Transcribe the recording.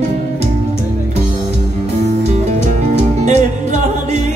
Em ra đi.